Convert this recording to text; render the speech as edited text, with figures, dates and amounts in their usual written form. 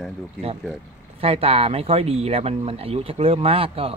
ดูกี่เกิด สายตาไม่ค่อยดีแล้วมันอายุชักเริ่มมากก็